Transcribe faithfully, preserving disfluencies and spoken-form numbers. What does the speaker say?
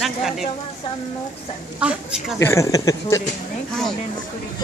なんかね、近沢さんの奥さんでしょ。あ、近沢。それね、去年の暮れ。